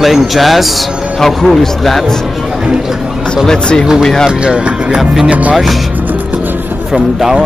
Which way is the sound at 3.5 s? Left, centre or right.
Centre.